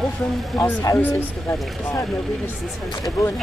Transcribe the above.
Das Haus ist gerettet worden. Wir wohnen.